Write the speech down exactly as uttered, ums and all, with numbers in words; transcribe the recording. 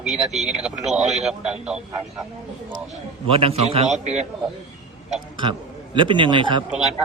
วินาทีนี่นะครับลงเลยครับ ดังสองครั้งครับ วอดังสองครั้ง เสียวอเตือนครับ ครับ แล้วเป็นยังไงครับ ประมาณ